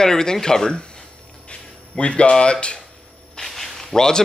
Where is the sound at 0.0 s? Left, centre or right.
Centre.